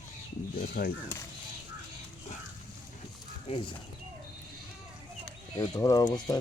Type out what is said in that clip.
দেখাই, এই যে ধরা অবস্থায়।